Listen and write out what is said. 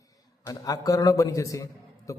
અને આ કર્ણ બની જશે. તો.